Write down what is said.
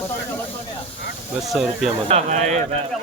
200 રૂપિયામાં.